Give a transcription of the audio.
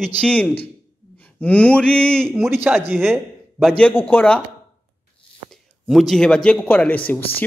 Ikindi, muri cya gihe bagiye gukora, mu gihe bagiye gukora reception.